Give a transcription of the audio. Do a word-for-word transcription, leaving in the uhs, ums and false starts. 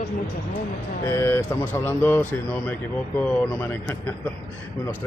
Muchos, ¿no? Muchas... Eh, estamos hablando, si no me equivoco, no me han engañado, unos